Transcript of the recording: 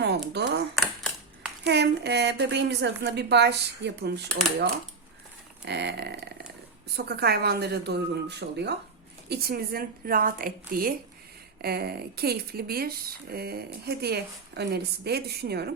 Oldu. Hem bebeğimiz adına bir bağış yapılmış oluyor. Sokak hayvanları doyurulmuş oluyor. İçimizin rahat ettiği keyifli bir hediye önerisi diye düşünüyorum.